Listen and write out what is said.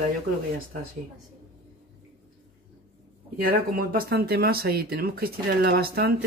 Yo creo que ya está así. Y ahora, como es bastante masa y tenemos que estirarla bastante,